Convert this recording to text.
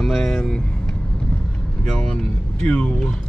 And then we're going due.